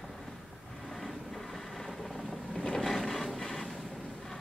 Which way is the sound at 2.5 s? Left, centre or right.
Left.